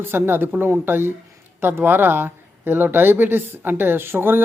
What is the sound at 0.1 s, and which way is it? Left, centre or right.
A man's voice, right.